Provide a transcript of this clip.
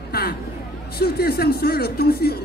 把世界上所有的东西。